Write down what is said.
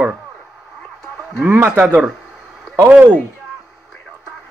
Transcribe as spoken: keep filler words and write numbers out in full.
Matador. Oh!